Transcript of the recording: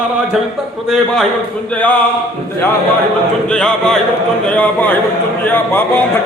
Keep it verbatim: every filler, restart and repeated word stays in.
రాజ్యమింత కృతే పాహి మృత్యుంజయా జయా పాహి మృత్యుంజయా పాహి మృత్యుంజయా పాహి మృత్యుంజయా పాపాంధ.